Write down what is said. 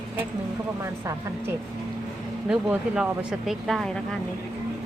แพ็คหนึ่งก็ประมาณ 3,700เนื้อวัวที่เราเอาไปสเต็กได้นะคะอันนี้